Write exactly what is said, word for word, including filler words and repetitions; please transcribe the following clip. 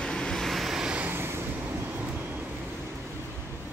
(no speech)